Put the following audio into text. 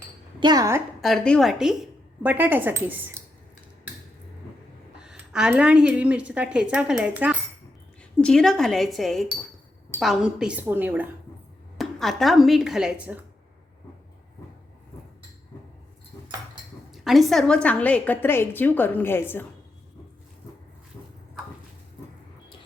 त्यात अर्धी वाटी बटाट्याचा किस, आलं आणि हिरवी मिरचीचा ठेचा घालायचा, जिरं घालायचं आहे एक पाऊण टीस्पून एवढा. आता मीठ घालायचं आणि सर्व चांगलं एकत्र एकजीव करून घ्यायचं.